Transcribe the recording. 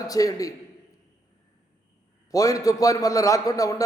చేయండి. పోయిన తుఫాను మళ్ళీ రాకుండా ఉండాలి.